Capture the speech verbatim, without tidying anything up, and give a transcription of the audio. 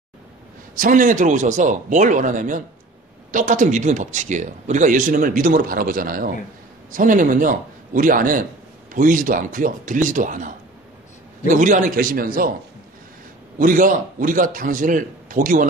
성령이 들어오셔서 뭘 원하냐면 똑같은 믿음의 법칙이에요. 우리가 예수님을 믿음으로 바라보잖아요. 네. 성령님은요, 우리 안에 보이지도 않고요, 들리지도 않아. 근데 우리 안에 계시면서 우리가, 우리가 당신을 보기 원하고